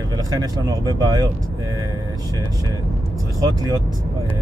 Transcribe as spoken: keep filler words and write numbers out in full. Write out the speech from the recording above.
ולכן יש לנו הרבה בעיות שצריכות להיות.